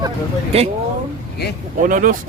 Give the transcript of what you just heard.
Okay. Okay. Uno, dos.